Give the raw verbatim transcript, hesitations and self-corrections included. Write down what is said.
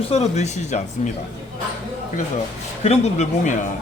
썰어 드시지 않습니다. 그래서 그런 분들 보면.